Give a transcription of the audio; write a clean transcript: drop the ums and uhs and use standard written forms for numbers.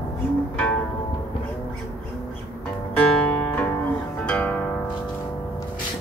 (no speech)